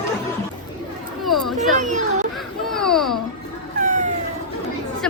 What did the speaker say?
우와, 진짜. 우와. 진짜.